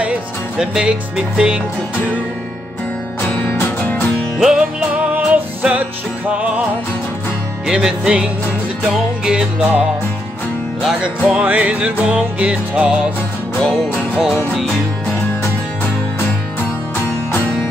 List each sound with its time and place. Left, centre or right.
0.0 s music: centre
3.4 s music: left
3.8 s music: left
4.4 s music: centre
4.9 s music: right
7.6 s music: centre
11.0 s music: centre
13.6 s music: centre